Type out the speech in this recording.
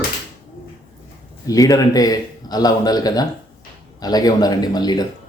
Leader అంటే అలా ఉండాలి కదా, అలాగే ఉన్నారండి మన లీడర్.